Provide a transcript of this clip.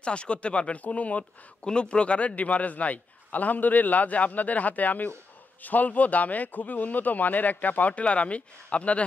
চাষ করতে পারবেন, কোনো প্রকারের ডিমারেজ নাই। আলহামদুলিল্লাহ যে আপনাদের হাতে আমি স্বল্প দামে খুবই উন্নত মানের একটা পাওয়ার টিলার আমি আপনাদের।